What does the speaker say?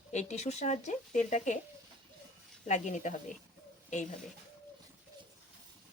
এই টিস্যুর সাহায্যে তেলটাকে লাগিয়ে নিতে হবে এইভাবে।